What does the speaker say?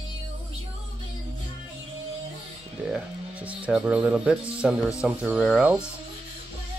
Yeah, just tab her a little bit, send her somewhere else.